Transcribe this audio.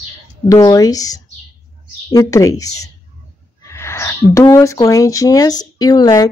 2 e 3. Duas correntinhas e o leque.